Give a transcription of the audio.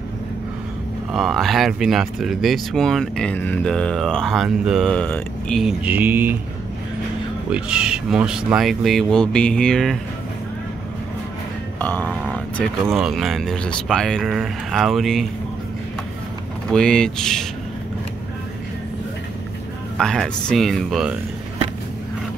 I have been after this one and the Honda EG, which most likely will be here. Take a look, man. There's a Spider Audi, which I had seen, but